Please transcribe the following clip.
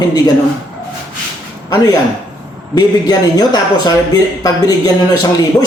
Hindi ganun. Ano yan? Bibigyan ninyo tapos pag binigyan ninyo ng 1,000,